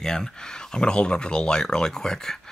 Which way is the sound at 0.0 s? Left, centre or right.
Centre.